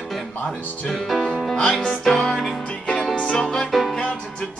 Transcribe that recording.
And modest too. I started to end, so I counted to